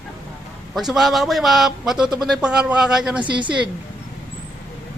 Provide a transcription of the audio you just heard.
Pag sumama ka, boy, matutupad na yung pangarap, makakain ka ng sisig.